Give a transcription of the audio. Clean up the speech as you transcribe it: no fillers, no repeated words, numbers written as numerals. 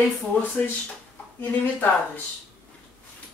Forças ilimitadas.